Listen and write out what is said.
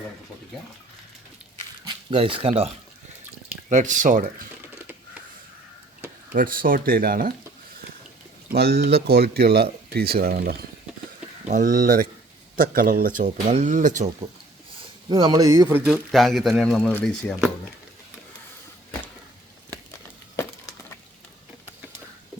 നമുക്ക് പൊട്ടിക്കാം. ഗൈസ്, കണ്ടോ, റെഡ് സോഡ് ടൈലാണ്. നല്ല ക്വാളിറ്റിയുള്ള പീസുകളാണല്ലോ. നല്ല രക്ത കളറുള്ള ചോപ്പ്, നല്ല ചോപ്പ്. ഇത് നമ്മൾ ഈ ഫ്രിഡ്ജ് ടാങ്കിൽ തന്നെയാണ് നമ്മൾ റിലീസ് ചെയ്യാൻ പോകുന്നത്.